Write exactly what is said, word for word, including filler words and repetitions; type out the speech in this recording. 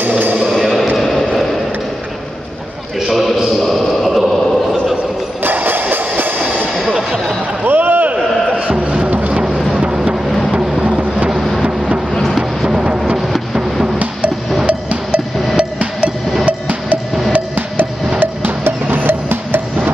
Greșeală personală, a doua.